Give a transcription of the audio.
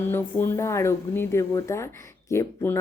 অন্নপূর্ণা আর অগ্নি দেবতাকে প্রণাম।